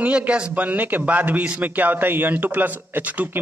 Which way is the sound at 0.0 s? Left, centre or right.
Right.